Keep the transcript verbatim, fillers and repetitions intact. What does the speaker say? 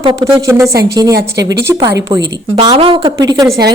పప్పుతో చిన్న సంచిని అచ్చట విడిచి పారిపోయిరి. బాబా ఒక పిడికెడు శనగ.